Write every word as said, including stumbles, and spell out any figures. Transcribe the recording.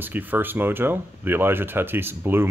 First Mojo, the Elijah Tatis Blue.